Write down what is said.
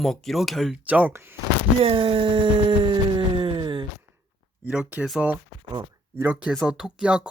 먹기로 결정. 예. 이렇게 해서 토끼와.